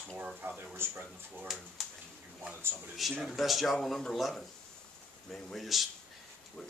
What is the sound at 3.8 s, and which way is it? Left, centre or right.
Speech, centre.